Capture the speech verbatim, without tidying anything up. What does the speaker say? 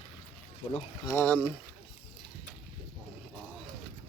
Ano? Um, oh, oh.